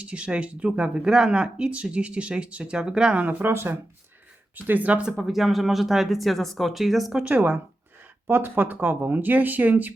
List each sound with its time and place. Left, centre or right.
0.0 s speech: centre
3.2 s speech: right
4.5 s speech: right
5.0 s speech: centre
7.1 s speech: right
8.3 s speech: right